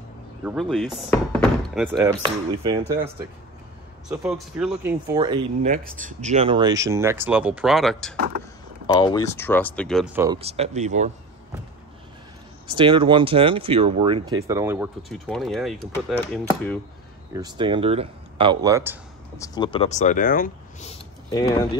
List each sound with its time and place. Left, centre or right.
0.4 s speech: centre
1.9 s speech: centre
4.1 s speech: centre
5.7 s speech: right; by 8.1 s centre
8.8 s speech: centre
10.4 s speech: right
12.7 s speech: centre
17.3 s speech: centre
19.3 s speech: centre; by 20.9 s left
21.3 s speech: centre